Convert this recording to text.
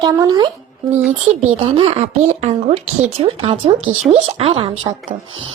কেমন হয়? নিয়েছি বেদানা, আপেল, আঙ্গুর, খেজুর, কাজু, কিশমিশ আর আমসত্ত্ব।